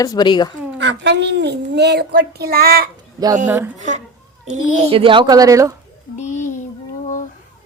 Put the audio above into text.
ಬರೀ ಈಗ. ಅಕ್ಕ, ನೀನ್ ನಿನ್ನೆ ಹೇಳ್ಕೊಟ್ಟಿಲ್ಲ. ಯಾವ್ದನ್ನ? ಇಲ್ಲಿ. ಇದು ಯಾವ ಕಲರ್ ಹೇಳು? D O.